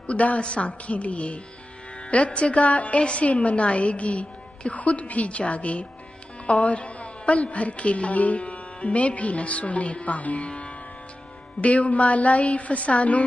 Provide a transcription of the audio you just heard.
उदास आंखें लिए। रतजगा ऐसे मनाएगी कि खुद भी जागे और पल भर के लिए मैं भी न सोने पाऊं। देवमालाई फसानों।